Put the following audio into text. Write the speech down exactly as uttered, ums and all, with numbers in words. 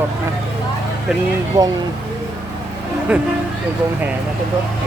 นะ เป็นวง เป็นวงแห่นะเป็นรถแห่